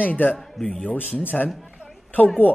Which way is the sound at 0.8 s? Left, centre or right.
Left.